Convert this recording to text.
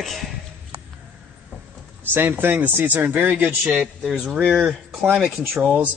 Same thing, the seats are in very good shape. There's rear climate controls.